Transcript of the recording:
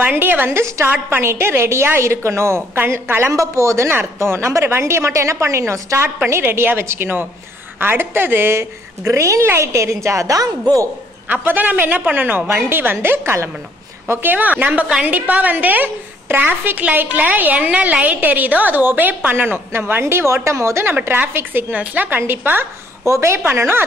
வண்டியை வந்து ஸ்டார்ட் பண்ணிட்டு ரெடியாக இருக்கணும். கிளம்ப போகுதுன்னு அர்த்தம். நம்ம வண்டியை மட்டும் என்ன பண்ணிடணும்? ஸ்டார்ட் பண்ணி ரெடியாக வச்சுக்கணும். அடுத்தது க்ரீன் லைட் எரிஞ்சாதான் கோ. அப்போ தான் நம்ம என்ன பண்ணணும்? வண்டி வந்து கிளம்பணும். ஓகேவா? நம்ம கண்டிப்பாக வந்து டிராஃபிக் லைட்டில் என்ன லைட் எரியுதோ அது ஒபே பண்ணணும். நம்ம வண்டி ஓட்டும் போது நம்ம டிராஃபிக் சிக்னல்ஸில் கண்டிப்பாக ஒபே பண்ணணும்.